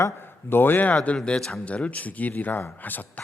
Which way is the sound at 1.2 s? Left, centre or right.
Centre.